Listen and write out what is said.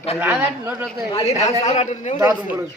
రాదంటే నోట్లు వస్తాయి. అది 4 సార్లు అంటున్నావు.